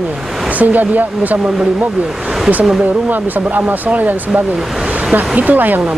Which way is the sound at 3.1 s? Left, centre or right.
Right.